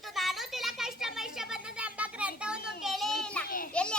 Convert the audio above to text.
ನಾನು ತಿಲಕ ಇಷ್ಟ ಮಹಿಷ ಬಂದದ ಎಂಬ ಗ್ರಂಥವನ್ನು ಕೇಳೇ ಇಲ್ಲ. ಎಲ್ಲಿ?